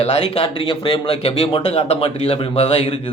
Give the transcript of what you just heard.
எல்லாரையும் காட்டுறீங்க ஃப்ரேமில், கெபியை மட்டும் காட்ட மாட்டீங்களா அப்படி மாதிரி தான் இருக்குது.